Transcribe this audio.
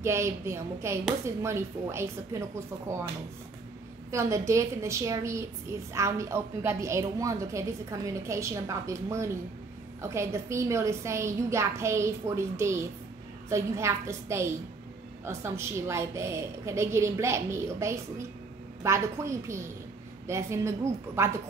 Gave them, okay? What's this money for? Ace of Pentacles for Cardinals. From the death and the Chariots is out in the open. We got the Eight of Wands, okay? This is communication about this money, okay? The female is saying you got paid for this death, so you have to stay or some shit like that, okay? They getting blackmailed, basically, by the queen pin that's in the group, by the